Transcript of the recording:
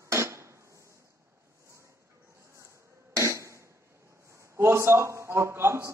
Course of outcomes.